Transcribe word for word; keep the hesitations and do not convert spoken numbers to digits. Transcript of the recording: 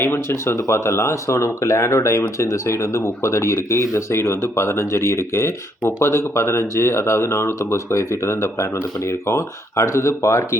Dimensions வந்து பார்த்தலாம். So நமக்கு லேண்டோட டைமென்ஷன் இந்த சைடு வந்து முப்பது அடி இருக்குது, இந்த சைடு வந்து பதினஞ்சு அடி இருக்குது. முப்பதுக்கு பதினஞ்சு, அதாவது நானூற்றம்பது ஸ்கொயர் ஃபீட் தான் இந்த பிளான் வந்து பண்ணியிருக்கோம். அடுத்தது பார்க்கிங்.